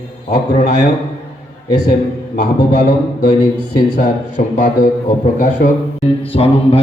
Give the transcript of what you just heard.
অগ্রনায়ক SM Mahbub Alam, দৈনিক সিনসার সম্পাদক ও প্রকাশক। সনম ভাই।